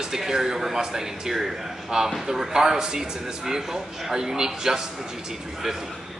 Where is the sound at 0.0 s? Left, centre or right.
Centre.